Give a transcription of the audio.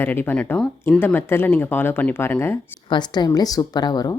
Ready பண்ணிட்டோம். இந்த மெத்தடில் நீங்கள் ஃபாலோ பண்ணி பாருங்கள். ஃபஸ்ட் டைம்லேயே சூப்பராக வரும்.